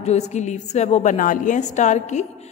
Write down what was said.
जो इसकी लीव्स है वो बना ली है स्टार की।